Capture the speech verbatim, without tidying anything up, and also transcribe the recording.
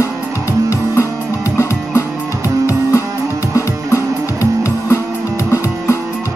(no speech)